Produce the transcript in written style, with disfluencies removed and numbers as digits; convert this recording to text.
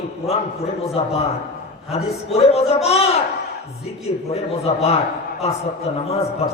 কোরআন পড়ে মজা পায়, হাদিস পড়ে মজা পায়, জিকির করে মজা পায়, পাঁচ ওয়াক্ত নামাজ।